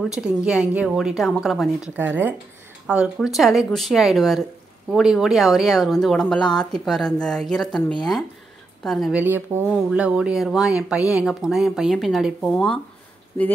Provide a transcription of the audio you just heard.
குளிச்சுட்டு இங்கேயே அங்கேயே ஓடிட்டு அமக்கலம் பண்ணிகிட்ருக்காரு. அவர் குளித்தாலே குஷி ஆகிடுவார். ஓடி ஓடி அவரே அவர் வந்து உடம்பெல்லாம் ஆற்றிப்பார் அந்த ஈரத்தன்மையை. பாருங்கள், வெளியே போவோம், உள்ளே ஓடி ஏறுவான். என் பையன் எங்கே போனால் என் பையன் பின்னாடி போவான். இதே.